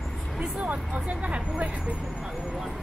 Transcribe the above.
其实我现在还不会 appreciate 导游啊。